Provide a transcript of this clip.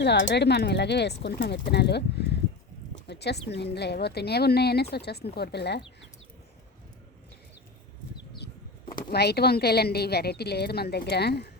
Already మనం ఇలాగే వేసుకుంటున్నాం విత్తనాలు. వచ్చేస్తుంది ఇందులో ఏవో తినేవి ఉన్నాయనేసి వచ్చేస్తుంది కోడిపిల్ల. వైట్ వంకాయలండి, వెరైటీ లేదు మన దగ్గర.